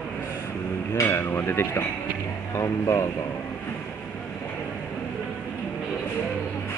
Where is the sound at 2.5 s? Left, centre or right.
Left.